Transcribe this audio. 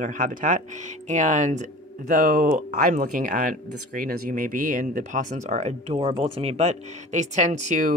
Their habitat. And though I'm looking at the screen, as you may be, and the possums are adorable to me, but they tend to